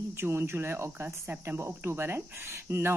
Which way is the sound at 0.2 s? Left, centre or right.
Right.